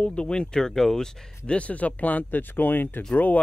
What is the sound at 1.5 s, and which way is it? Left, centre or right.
Speech, left.